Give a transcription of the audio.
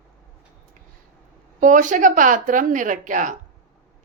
പോഷകപാത്രം നിറയ്ക്കാം.